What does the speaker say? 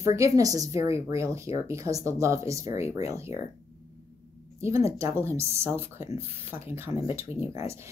Forgiveness is very real here because the love is very real here. Even the devil himself couldn't fucking come in between you guys.